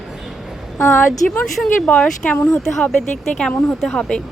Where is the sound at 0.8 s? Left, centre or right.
Left.